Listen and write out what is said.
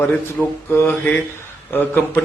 बरेच लोक हे कंपनी.